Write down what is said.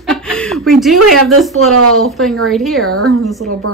We do have this little thing right here, this little